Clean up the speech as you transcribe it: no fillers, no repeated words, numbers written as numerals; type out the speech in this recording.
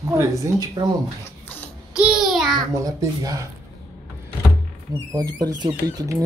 Um presente pra mamãe. Tia. Vamos lá pegar. Não pode parecer o peito de